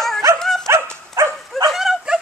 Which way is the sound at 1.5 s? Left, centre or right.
Centre.